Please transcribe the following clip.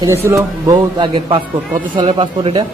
এটা ছিল বহুত আগের পাসপোর্ট। কত সালের পাসপোর্ট এটা?